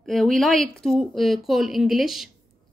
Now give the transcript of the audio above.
We like to call English.